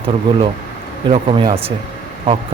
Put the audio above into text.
পাথরগুলো এরকমই আছে।